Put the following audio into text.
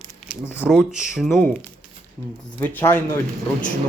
Вручну. Звичайно, вручну.